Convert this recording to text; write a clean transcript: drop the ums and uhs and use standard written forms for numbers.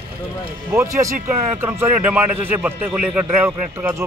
बहुत सी ऐसी कर्मचारी डिमांड है, जैसे भत्ते को लेकर, ड्राइवर कंडक्टर का जो।